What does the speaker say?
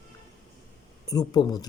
রৌপ্য মুদ্রা।